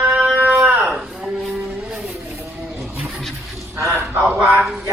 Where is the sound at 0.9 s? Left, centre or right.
Centre.